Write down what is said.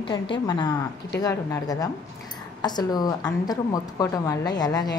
ఏంటంటే మన కిట్టిగాడు ఉన్నాడు కదా, అసలు అందరూ మొత్తుకోవటం వల్ల ఎలాగైనా.